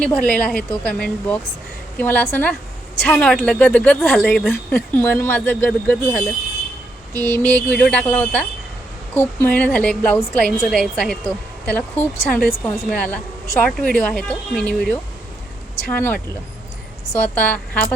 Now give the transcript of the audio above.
भरलेला आहे तो कमेंट बॉक्स की मला असं ना छान वाटलं, गदगद झालं एकदम, मन माझं गदगद झालं की मी एक व्हिडिओ टाकला होता, खूप महिने झाले, एक ब्लाऊज क्लायंटचं द्यायचा आहे तो, त्याला खूप छान रिस्पॉन्स मिळाला. शॉर्ट व्हिडिओ आहे तो, मिनी व्हिडिओ, छान वाटलं. सो आता हा.